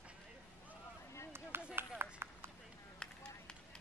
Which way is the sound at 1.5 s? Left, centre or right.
Right.